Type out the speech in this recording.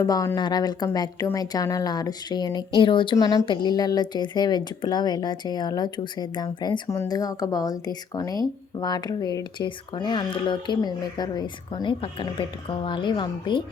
బాగున్నారా? Welcome back to my channel Aarusri unique. ఈరోజు మనం పెళ్ళిళ్ళల్లో చేసే వెజ్ పులావ్ ఎలా చేయాలో చూసేద్దాం ఫ్రెండ్స్. ముందుగా ఒక బౌల్ తీసుకొని వాటర్ వేడి చేసుకొని అందులోకి మిల్ మేకర్ వేసుకొని పక్కన పెట్టుకోవాలి వంపి.